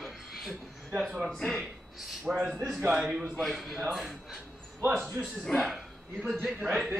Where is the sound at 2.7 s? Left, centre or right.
Centre.